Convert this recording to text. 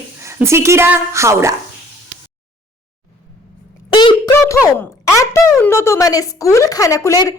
Jhikira, Howrah. এই প্রথম এত উন্নত মানের স্কুল খানাকুলের।